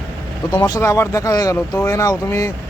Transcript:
তো তোমার সাথে আবার দেখা হয়ে গেল। তো এ নাও তুমি।